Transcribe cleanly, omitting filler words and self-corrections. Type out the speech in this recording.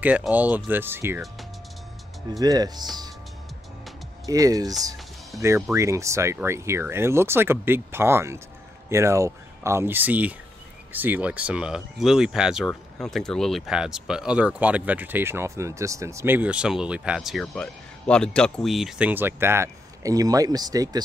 Get all of this here. This is their breeding site right here, and it looks like a big pond. You know, you see like some lily pads, or I don't think they're lily pads, but other aquatic vegetation off in the distance. Maybe there's some lily pads here, but a lot of duckweed, things like that. And you might mistake this